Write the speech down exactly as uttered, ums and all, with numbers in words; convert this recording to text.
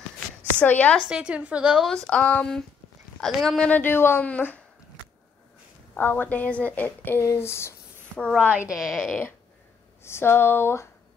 So yeah, stay tuned for those. Um, I think I'm gonna do, um, uh, what day is it? It is Friday. So.